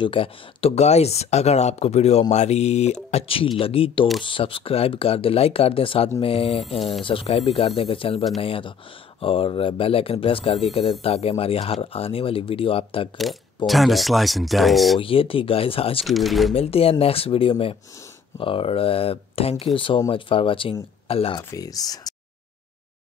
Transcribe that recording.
चुका है। तो गाइस अगर आपको वीडियो हमारी अच्छी लगी तो सब्सक्राइब कर दें, लाइक कर दें, साथ में सब्सक्राइब भी कर दें अगर चैनल पर नए हैं तो, और bell icon press कर दिया करें ताकि हमारी हर आने वाली वीडियो आप तक पहुंच जाए। Time to slice and dice. तो ये थी गाइस आज की वीडियो, मिलते हैं नेक्स्ट वीडियो में, और thank you so much for watching. अल्लाह हाफिज़।